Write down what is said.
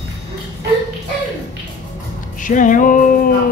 Saib.